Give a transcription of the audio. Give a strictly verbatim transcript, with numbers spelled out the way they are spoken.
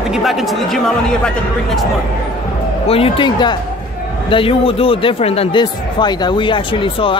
To get back into the gym. I want to get back in the ring next month. When you think that that you will do different than this fight that we actually saw?